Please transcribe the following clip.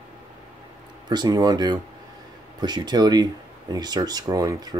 First thing you want to do, push utility, and you start scrolling through.